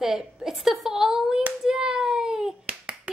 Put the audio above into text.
It's the following day.